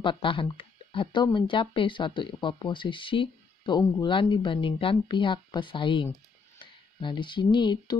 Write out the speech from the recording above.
Mempertahankan atau mencapai suatu posisi keunggulan dibandingkan pihak pesaing. Nah, di sini itu